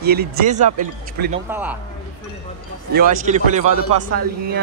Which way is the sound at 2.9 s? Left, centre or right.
Right.